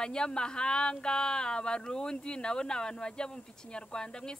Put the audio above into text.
Abanyamahanga, Abarundi nabo ni abantu bajya bumva Ikinyarwanda mwese.